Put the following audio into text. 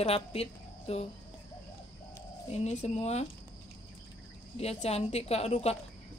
Rapid tuh. Ini semua dia cantik, Kak. Aduh, Kak.